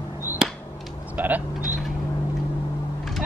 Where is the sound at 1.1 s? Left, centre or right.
Right.